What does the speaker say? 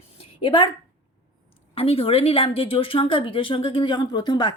এবার আমি ধরে নিলাম যে জোড় সংখ্যা বিজোড় সংখ্যা কিন্তু যখন প্রথম বাচ্চা।